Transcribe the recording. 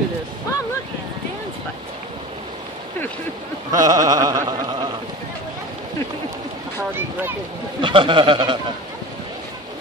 Mom, look, it's Dan's butt. I hardly recognize.